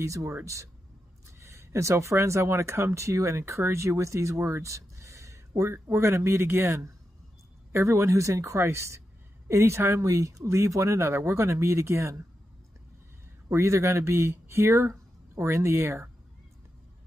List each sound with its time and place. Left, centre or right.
0.0 s speech: right
1.4 s speech: right
13.5 s speech: right